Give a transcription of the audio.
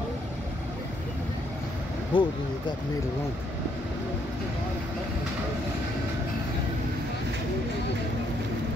Holy, dat Nederland.